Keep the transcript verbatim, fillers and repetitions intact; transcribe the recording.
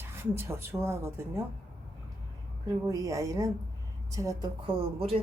참 저 좋아하거든요. 그리고 이 아이는 제가 또 그 물에